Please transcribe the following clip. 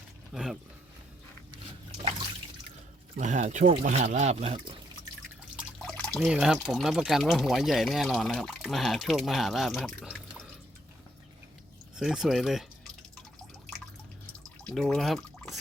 นะครับ มหาโชคมหาลาภนะครับ นี่นะครับ ผมรับประกันว่าหัวใหญ่แน่นอนนะครับ มหาโชคมหาลาภนะครับ สวยๆเลย ดูนะครับ